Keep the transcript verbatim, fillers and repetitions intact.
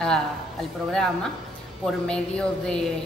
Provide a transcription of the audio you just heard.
A, al programa por medio de